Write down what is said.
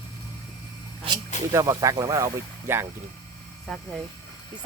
นี่เจ้าบักซักแล้วว่าเอาไปย่างกิน ซักเลย